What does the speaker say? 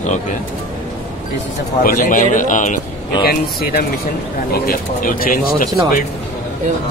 Okay. This is the forward. కొంచెం భయం. You can see the machine running in the forward. You change step speed.